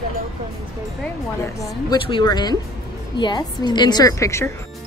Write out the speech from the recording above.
The local newspaper, one of them. Which we were in. Yes, we made Insert picture.